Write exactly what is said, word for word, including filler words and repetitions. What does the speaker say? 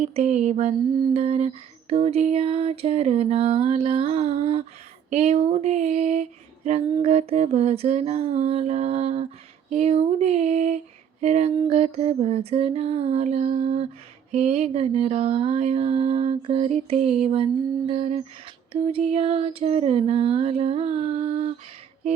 ते वंदन तुझिया चरणाला, येऊ दे रंगत भजनाला, येऊ दे रंगत भजनाला. हे गणराया करीते वंदन तुझिया चरणाला.